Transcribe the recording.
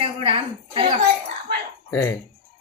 కూడా. ఏ.